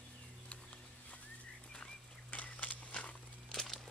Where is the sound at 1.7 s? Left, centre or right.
Left.